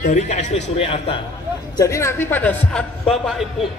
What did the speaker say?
Dari KSP Surya Arta. Jadi nanti pada saat Bapak Ibu